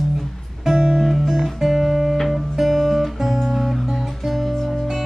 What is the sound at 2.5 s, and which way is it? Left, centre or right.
Guitar, centre.